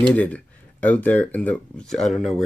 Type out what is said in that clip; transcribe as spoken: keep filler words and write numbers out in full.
Knitted out there in the, I don't know where.